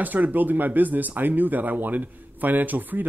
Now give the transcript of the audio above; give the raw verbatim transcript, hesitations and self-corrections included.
I started building my business, I knew that I wanted financial freedom.